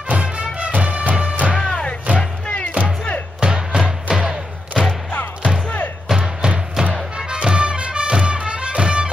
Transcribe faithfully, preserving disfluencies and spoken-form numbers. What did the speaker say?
来，全力冲刺，打刺。